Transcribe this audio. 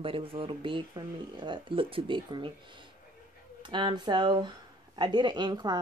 But it was a little big for me. Looked too big for me. So I did an incline.